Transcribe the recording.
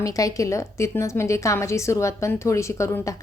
आम्ही काय केलं, तिथनंच म्हणजे कामाची सुरुवात पण थोडीशी करून टाकली.